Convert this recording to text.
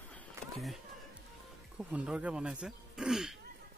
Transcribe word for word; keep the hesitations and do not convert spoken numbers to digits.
গতিকে খুব সুন্দৰকৈ বনাইছে।